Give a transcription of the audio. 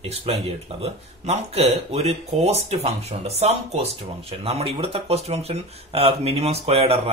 Explain ചെയ്തിട്ടുള്ളത്. നമുക്ക് ഒരു കോസ്റ്റ് ഫംഗ്ഷൻ ഉണ്ട്, some cost function. നമ്മുടെ ഇവിടുത്തെ cost function minimum squared error.